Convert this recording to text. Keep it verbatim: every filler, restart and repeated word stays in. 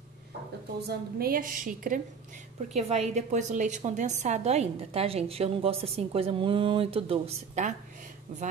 Eu tô usando meia xícara, porque vai depois o leite condensado ainda, tá, gente? Eu não gosto assim coisa muito doce, tá? Vai.